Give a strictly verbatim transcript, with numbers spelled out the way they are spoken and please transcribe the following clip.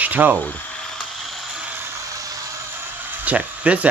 Toad. Check this out.